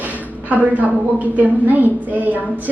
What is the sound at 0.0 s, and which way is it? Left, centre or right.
A woman's voice, right.